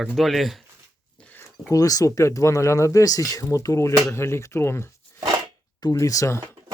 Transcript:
Так, далі колесо 520 на 10, мотороллер Електрон Туліца.